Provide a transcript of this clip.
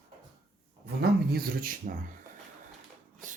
Вона мені зручна.